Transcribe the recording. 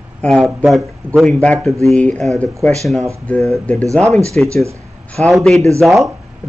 But going back to the question of the dissolving stitches, how they dissolve,